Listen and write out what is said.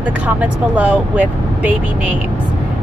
In the comments below with baby names.